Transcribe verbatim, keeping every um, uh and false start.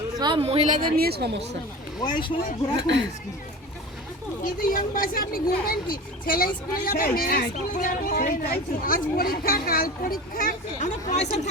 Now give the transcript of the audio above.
সব মহিলাদের নিয়ে সমস্যা। বয়স হলে ঘোরা খুব মুশকিল। কিন্তু ইয়ং বয়সে আপনি ঘুরবেন কি? ছেলে স্কুলে যাবে, মেয়ে স্কুলে যাবে, আজ পরীক্ষা কাল পরীক্ষা, আমরা পয়সা।